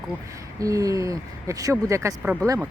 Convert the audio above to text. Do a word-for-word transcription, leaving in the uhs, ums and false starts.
І якщо буде якась проблема,